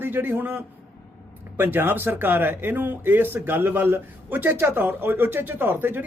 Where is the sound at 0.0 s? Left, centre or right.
Right.